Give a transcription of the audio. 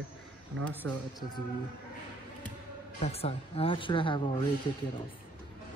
And also at the back side. I actually have already taken it off.